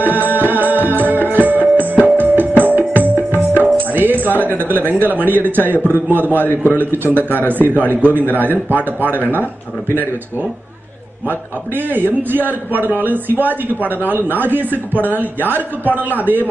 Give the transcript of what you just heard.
அதே காலகட்டத்தில் வெங்கல மணி அடிச்சா எப்படி இருக்குமோ அது மாதிரி குரலுக்கு சொந்தக்காரர் சீர்காழி கோவிந்தராஜன். பாட்டை பாட வேணாம், அப்புறம் பின்னாடி வச்சுக்குவோம். அப்படியே எம்ஜிஆருக்கு பாடினாலும் சிவாஜிக்கு பாடினாலும் நாகேஷுக்கு பாடினாலும் யாருக்கு பாடினாலும் அதே.